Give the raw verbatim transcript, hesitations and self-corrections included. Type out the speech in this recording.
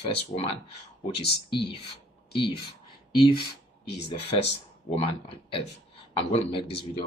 First woman, which is Eve. Eve. Eve is the first woman on earth. I'm going to make this video.